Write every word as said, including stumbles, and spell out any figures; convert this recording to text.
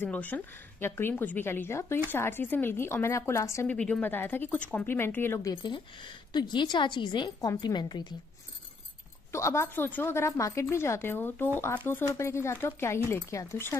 Lotion या cream कुछ भी कह लीजिए आप। तो ये चार चीज़ें मिल गई और मैंने आपको लास्ट टाइम भी वीडियो में बताया था कि कुछ कॉम्प्लीमेंट्री ये लोग देते हैं, तो ये चार चीज़ें कॉम्प्लीमेंट्री थी। तो अब आप सोचो, अगर आप मार्केट भी जाते हो तो आप दो सौ रुपये लेके जाते हो, आप क्या ही लेके आते हो।